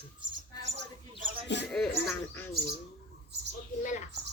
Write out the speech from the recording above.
เออบ้านอ่างอยู่ กินไหมล่ะ